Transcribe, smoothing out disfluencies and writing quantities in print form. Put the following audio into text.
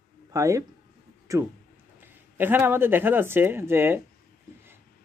5 2। এখানে আমাদের দেখা যাচ্ছে যে।